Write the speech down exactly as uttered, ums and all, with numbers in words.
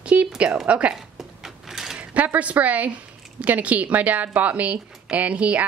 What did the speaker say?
Keep, go. Okay. Pepper spray, gonna keep. My dad bought me, and he